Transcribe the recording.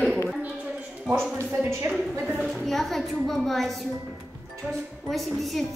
Можешь полистать учебник, выбрать. Я хочу бабасю. Чё? 80.